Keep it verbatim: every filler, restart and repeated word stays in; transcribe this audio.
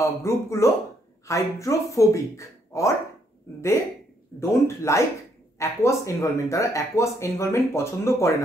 গ্রুপগুলো hydrophobic or they don't like aqueous environment, তারা aqueous environment পছন্দ করে না।